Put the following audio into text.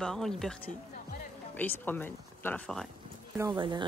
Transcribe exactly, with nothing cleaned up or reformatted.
En liberté. Et ils se promènent dans la forêt. Là, on va aller.